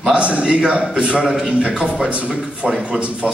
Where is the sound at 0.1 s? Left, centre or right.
Right.